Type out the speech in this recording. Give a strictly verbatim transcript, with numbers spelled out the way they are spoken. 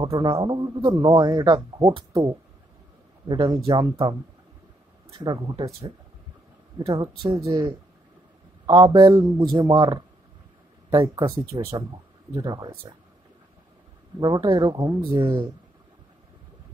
ঘটনা অনভিপ্রেত নয়, এটা ঘটতো, এটা আমি জানতাম, সেটা ঘটেছে। এটা হচ্ছে যে আবেল মুঝে মার টাইপ কা সিচুয়েশন যেটা হয়েছে। ব্যাপারটা এরকম যে।